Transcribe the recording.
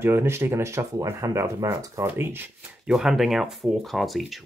You're initially going to shuffle and hand out a Ma'at card each. You're handing out 4 cards each.